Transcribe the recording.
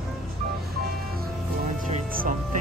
Want to eat something?